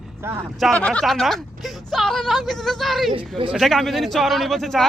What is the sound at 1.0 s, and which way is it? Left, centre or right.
Speech, centre.